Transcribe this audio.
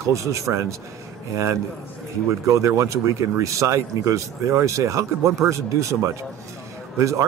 Closest friends, and he would go there once a week and recite. And he goes, they always say, how could one person do so much? But his art